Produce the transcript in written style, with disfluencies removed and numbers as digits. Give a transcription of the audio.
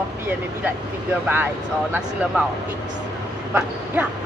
Coffee and maybe like finger bites or nasi lemak or eggs. But yeah,